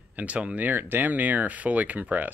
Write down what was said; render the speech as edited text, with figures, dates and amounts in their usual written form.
until damn near fully compressed.